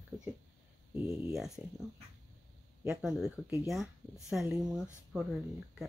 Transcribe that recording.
Coche y así, ¿no? Ya cuando dijo que ya salimos por el